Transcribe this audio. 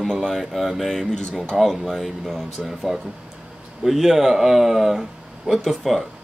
Him a name. We just gonna call him lame, you know what I'm saying? Fuck him. But yeah, what the fuck?